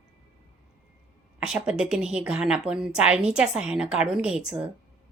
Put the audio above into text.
अशा पद्धतीने हे घाण आपण चाळणीच्या सहाय्यानं काढून घ्यायचं.